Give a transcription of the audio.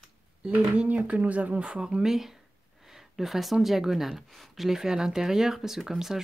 les lignes que nous avons formées de façon diagonale. Je l'ai fait à l'intérieur parce que comme ça,